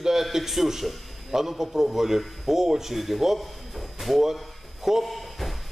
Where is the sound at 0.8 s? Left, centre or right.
Centre.